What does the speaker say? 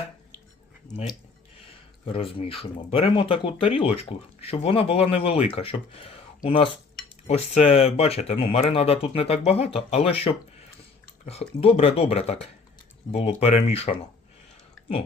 Ми розмішуємо. Беремо таку тарілочку, щоб вона була невелика, щоб у нас ось це, бачите, ну, маринада тут не так багато, але щоб добре-добре так було перемішано. Ну,